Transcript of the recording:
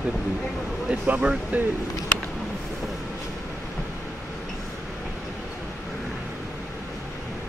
It's my birthday.